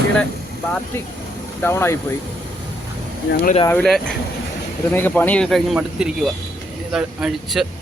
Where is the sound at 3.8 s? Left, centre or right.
Centre.